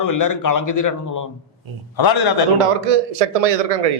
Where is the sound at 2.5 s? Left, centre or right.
Right.